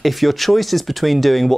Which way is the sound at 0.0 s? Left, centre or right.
Centre.